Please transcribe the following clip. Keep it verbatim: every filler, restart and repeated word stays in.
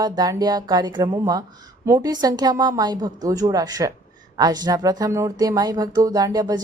દાંડિયા કાર્યક્રમોમાં મોટી સંખ્યામાં માઈ ભક્તો જોડાશે. આજના પ્રથમ નોરતે માઈ ભક્તો દાંડિયા બજાર.